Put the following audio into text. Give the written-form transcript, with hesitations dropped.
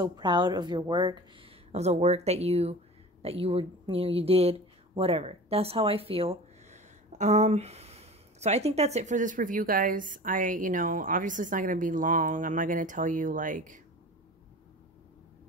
Proud of your work, of the work that you were, you know, you did, whatever. That's how I feel. So I think that's it for this review, guys. You know, obviously it's not going to be long. I'm not going to tell you like